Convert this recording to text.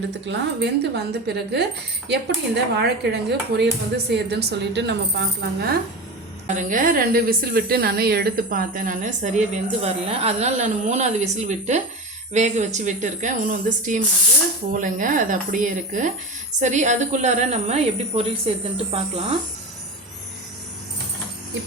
எடுத்துக்கலாம். வெந்து வந்த பிறகு எப்படி இந்த வாழைக்கிழங்கு பொரியல் வந்து செய்யுதுன்னு சொல்லிட்டு நம்ம பார்க்கலாங்க. பாருங்க, 2 விசில் விட்டு நான் எடுத்து பார்த்தேன். நான் சரியாக வெந்து வரல. அதனால் நான் 3வது விசில் விட்டு வேக வச்சு விட்டுருக்கேன். இன்னும் வந்து ஸ்டீம் வந்து போகலைங்க, அது அப்படியே இருக்குது. சரி, அதுக்குள்ளார நம்ம எப்படி பொரியல் செய்யுதுன்ட்டு பார்க்கலாம். இப்போ